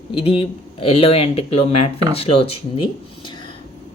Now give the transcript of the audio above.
ఇది yellow యాంటిక్లో mat ఫినిష్లో వచ్చింది.